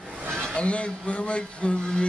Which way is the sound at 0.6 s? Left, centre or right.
Left.